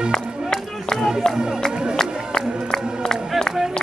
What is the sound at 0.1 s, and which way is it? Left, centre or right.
Chop, centre.